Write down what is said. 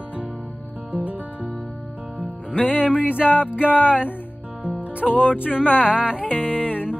The memories I've got torture my head.